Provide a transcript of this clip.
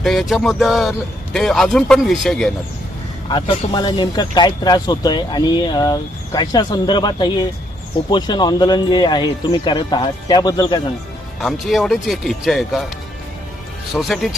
तर याच्याबद्दल ते अजून पण विषय घेणार. आता तुम्हाला नेमका काय त्रास होतोय आणि कशा संदर्भात हे उपोषण आंदोलन जे आहे तुम्ही करत आहात, त्याबद्दल काय सांगा? आमची एवढीच एक इच्छा आहे का सोसायटीची.